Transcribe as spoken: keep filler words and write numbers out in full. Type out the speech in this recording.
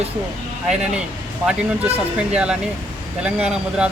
ఆయనని పార్టీ నుంచి సస్పెండ్ చేయాలని తెలంగాణ ముదిరాజ్.